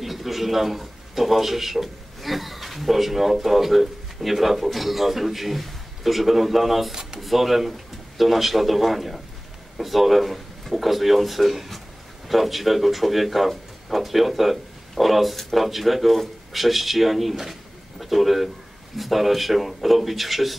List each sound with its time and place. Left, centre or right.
0.0 s a man's voice: centre
6.9 s a sound: centre
7.2 s speech: centre